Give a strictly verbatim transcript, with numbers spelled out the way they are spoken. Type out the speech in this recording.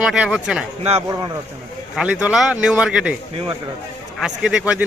মাঠে আর হচ্ছে না? না, বড় মাঠে হচ্ছে না। কালীতলা নিউ মার্কেটে। নিউ মার্কেট হচ্ছে। আজকে দিয়ে কয়দিন?